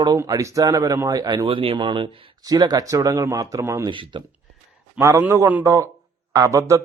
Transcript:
അടിസ്ഥാനപരമായി അനുവദനീയമാണ്. ചില കച്ചവടങ്ങൾ മാത്രമാണ് നിഷിദ്ധം. മറന്നുകൊണ്ടോ അബദ്ധ.